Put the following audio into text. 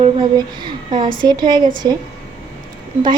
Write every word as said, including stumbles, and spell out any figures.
সুন্দরভাবে সেট হয়ে গেছে।